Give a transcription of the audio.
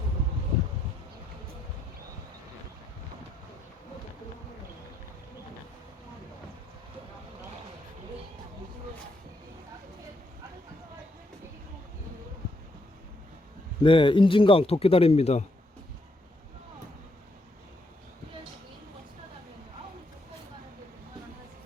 네, 임진강 도끼다리입니다.